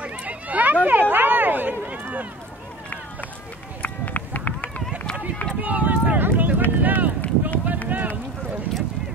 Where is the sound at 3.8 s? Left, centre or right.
Left.